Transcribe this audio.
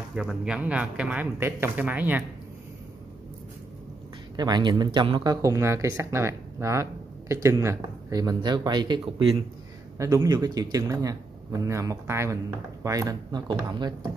Giờ mình gắn cái máy, mình test trong cái máy nha. Các bạn nhìn bên trong nó có khung cây sắt đó bạn. Đó, cái chân nè, thì mình sẽ quay cái cục pin nó đúng vô cái chiều chân đó nha. Mình một tay mình quay nên nó cũng không có.